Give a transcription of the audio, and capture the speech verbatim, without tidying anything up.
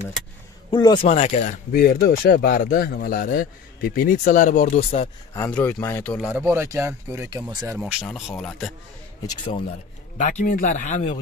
Xullas, mana akalar, bu yerda o'sha barida nimalari, пепельница lari bor do'stlar, Android monitorlari bor ekan. Ko'rayotgan bo'lsanglar, mashinani holati, ichki salonlari. Dokumentlari hamma yo'q.